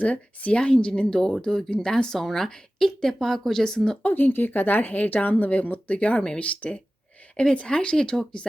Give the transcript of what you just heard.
Siyah İnci'nin doğurduğu günden sonra ilk defa kocasını o günkü kadar heyecanlı ve mutlu görmemişti. Evet, her şey çok güzel.